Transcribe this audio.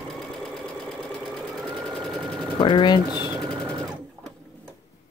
Quarter inch.